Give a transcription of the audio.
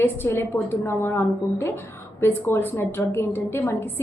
Face చేయలేకపోతున్నాము అని అనుకుంటే వేసుకోవాల్సిన డ్రగ్ ఏంటంటే మనకి.